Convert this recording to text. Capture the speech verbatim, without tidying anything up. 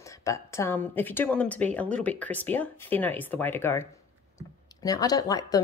But um, if you do want them to be a little bit crispier, thinner is the way to go. Now, I don't like them.